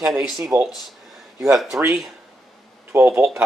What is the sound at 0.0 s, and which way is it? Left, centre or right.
Speech, centre.